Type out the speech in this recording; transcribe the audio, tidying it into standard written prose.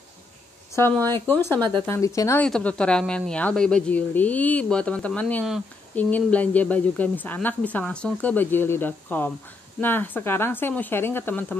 Assalamualaikum, selamat datang di channel YouTube Tutorial Milenial by Baju Yuli. Buat teman-teman yang ingin belanja baju gamis anak bisa langsung ke bajuyuli.com. Nah, sekarang saya mau sharing ke teman-teman.